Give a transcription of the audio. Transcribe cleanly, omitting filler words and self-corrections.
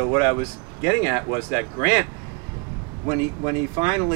What I was getting at was that Grant, when he finally